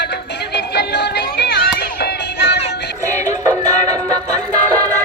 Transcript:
విలువిద్యల్లోనైతే ఆరితేరినాడు. చేరుకున్నాడమ్మ పందాల.